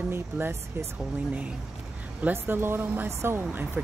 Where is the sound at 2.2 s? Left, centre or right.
Right.